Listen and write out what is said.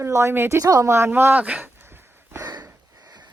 เป็น100 เมตรที่ทรมานมาก